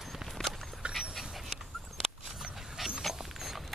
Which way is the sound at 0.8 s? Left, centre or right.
Right.